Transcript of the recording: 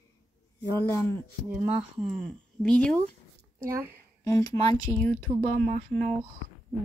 Sondern wir machen Video. Ja. Und manche YouTuber machen auch.